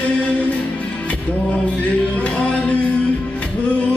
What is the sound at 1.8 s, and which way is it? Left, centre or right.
Music, left.